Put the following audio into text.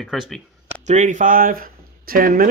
Crispy. 385, 10 minutes.